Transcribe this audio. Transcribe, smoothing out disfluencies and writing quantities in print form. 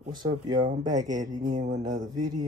What's up, y'all? I'm back at it again with another video.